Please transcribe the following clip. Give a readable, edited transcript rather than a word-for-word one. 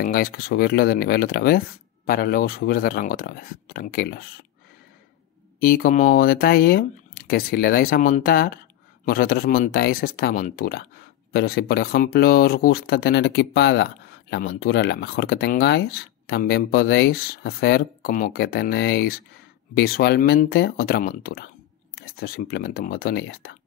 Tengáis que subirlo de nivel otra vez para luego subir de rango otra vez. Tranquilos. Y como detalle, que si le dais a montar, vosotros montáis esta montura. Pero si por ejemplo os gusta tener equipada la montura la mejor que tengáis, también podéis hacer como que tenéis visualmente otra montura. Esto es simplemente un botón y ya está.